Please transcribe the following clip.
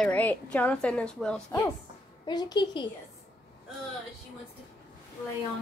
Right, Jonathan is Will's. Oh, there's a Kiki. Yes. She wants to lay on.